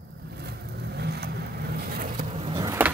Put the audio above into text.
(no speech)